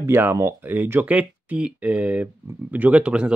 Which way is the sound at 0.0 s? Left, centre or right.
Right.